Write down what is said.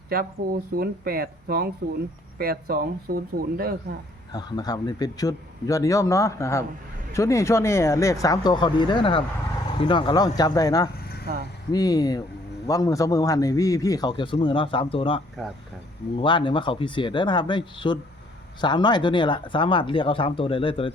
จับคู่ 08 20 82 00 เด้อค่ะ เอานะครับ นี่เป็นชุดยอดนิยมเนาะนะครับ ชุดนี้ช่วงนี้เลขสามตัวเขาดีเด้อนะครับ พี่น้องก็ลองจับได้เนาะ ค่ะ มีวางมือสองมือหันนี่วีพีเขาเก็บสมือเนาะสามตัวเนาะ ครับ ครับ มื้อวานเนี่ยมาเขาพิเศษเด้อนะครับ ในชุดสามน้อยตัวนี้ละสามารถเรียกเอาสามตัวได้เลยตัวใด